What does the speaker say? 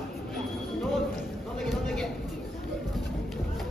どんどんいけ、どんどんいけ。